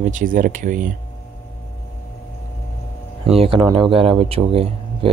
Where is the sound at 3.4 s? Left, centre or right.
Right.